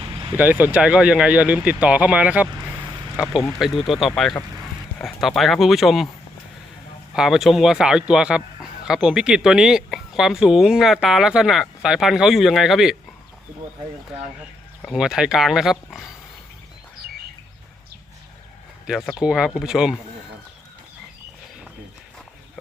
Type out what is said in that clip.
ผู้ใดสนใจก็ยังไงอย่าลืมติดต่อเข้ามานะครับ ครับผมไปดูตัวต่อไปครับ ต่อไปครับคุณผู้ชม พามาชมวัวสาวอีกตัวครับ ครับผมพี่กิตตัวนี้ความสูงหน้าตาลักษณะสายพันธุ์เขาอยู่ยังไงครับพี่ เป็นวัวไทยกลางๆครับ หัวไทยกลางนะครับ เดี๋ยวสักครู่ครับคุณผู้ชม